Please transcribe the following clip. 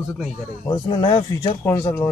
नहीं करेगी। और इसमें नया फीचर कौन सा लॉन्च?